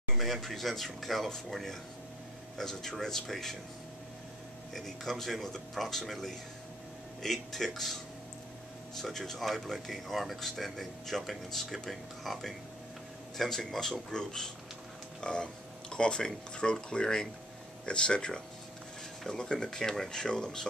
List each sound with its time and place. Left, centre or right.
0.1 s speech: centre
4.7 s speech: centre